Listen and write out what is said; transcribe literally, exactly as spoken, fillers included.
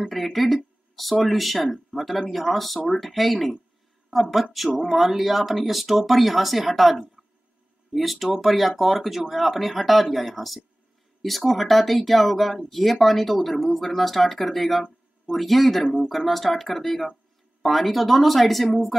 Concentrated solution, मतलब यहाँ salt है ही नहीं। अब बच्चों मान लिया आपने ये स्टॉपर यहाँ से हटा दिया, ये स्टॉपर या कॉर्क जो है आपने हटा दिया यहाँ से, इसको हटाते ही क्या होगा, ये पानी तो उधर मूव करना स्टार्ट कर देगा और ये इधर मूव करना स्टार्ट कर देगा। पानी तो दोनों साइड से मूव कर।